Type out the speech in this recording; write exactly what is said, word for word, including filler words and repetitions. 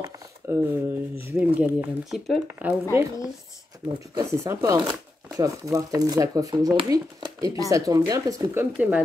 Euh, je vais me galérer un petit peu à ouvrir. Bah oui. Mais en tout cas, c'est sympa, hein. Tu vas pouvoir t'amuser à coiffer aujourd'hui. Et puis, Bah. ça tombe bien parce que comme tu es malade,